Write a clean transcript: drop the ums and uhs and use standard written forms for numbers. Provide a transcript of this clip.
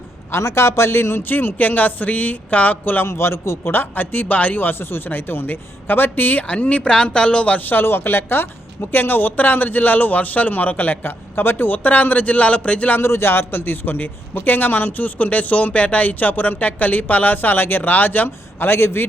అనకాపల్లి నుంచి ముఖ్యంగా శ్రీకాకుళం వరకు కూడా అతి భారీ వర్ష సూచన అయితే ఉంది. కాబట్టి అన్ని ప్రాంతాల్లో వర్షాలు ఒక లెక్క, ముఖ్యంగా ఉత్తరాంధ్ర జిల్లాలో వర్షాలు మరొక లెక్క. కాబట్టి ఉత్తరాంధ్ర జిల్లాలో ప్రజలందరూ జాగ్రత్తలు తీసుకోండి. ముఖ్యంగా మనం చూసుకుంటే సోంపేట, ఇచ్చాపురం, టెక్కలి, పలాస, అలాగే రాజం, అలాగే.